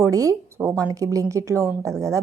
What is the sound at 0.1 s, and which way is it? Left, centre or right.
A woman's voice, right.